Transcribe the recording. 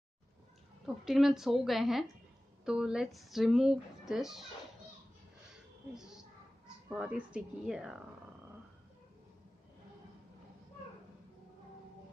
तो 15 मिनट्स हो गए हैं, तो let's remove this. बहुत ही स्टिकी है।